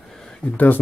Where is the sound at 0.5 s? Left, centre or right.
Left.